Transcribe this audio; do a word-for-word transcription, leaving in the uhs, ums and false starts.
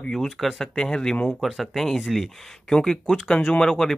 Use कर सकते हैं, रिमूव कर सकते हैं ईजिली, क्योंकि कुछ कंज्यूमरों का।